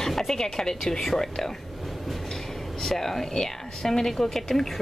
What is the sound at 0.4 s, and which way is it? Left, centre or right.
A woman's voice, centre.